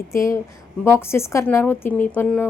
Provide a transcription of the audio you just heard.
ते बॉक्सेस करणार होती मी, पण.